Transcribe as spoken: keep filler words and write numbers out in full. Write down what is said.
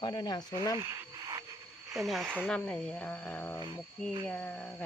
Qua đơn hàng số năm. Đơn hàng số năm này thì một khi.